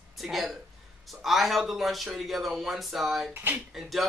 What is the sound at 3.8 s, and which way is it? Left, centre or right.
Speech, centre.